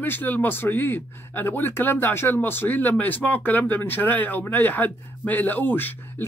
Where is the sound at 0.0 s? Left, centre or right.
Left.